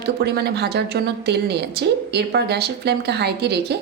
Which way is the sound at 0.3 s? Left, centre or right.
Right.